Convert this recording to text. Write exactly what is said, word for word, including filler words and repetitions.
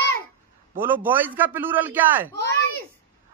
बोलो, बॉयज का प्लूरल क्या है? बॉयज।